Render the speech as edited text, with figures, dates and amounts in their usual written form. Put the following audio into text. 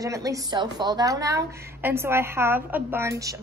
Legitimately so full though now. And so I have a bunch.